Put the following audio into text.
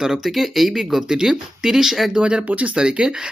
তরফ থেকে এই বিজ্ঞপ্তিটি 30/1/2025 তারিখে।